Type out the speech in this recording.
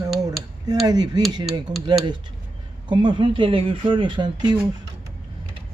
Ahora, ya es difícil encontrar esto. Como son televisores antiguos.